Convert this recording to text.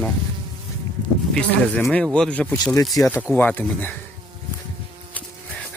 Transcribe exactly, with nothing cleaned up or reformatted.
Після зими от вже почали ці атакувати мене.